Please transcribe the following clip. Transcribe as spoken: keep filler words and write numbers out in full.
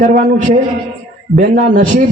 કરવાનું છે. બેનના નસીબ.